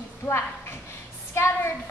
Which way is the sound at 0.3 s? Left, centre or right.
Left.